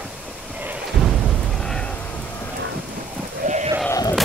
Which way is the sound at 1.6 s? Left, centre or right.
Centre.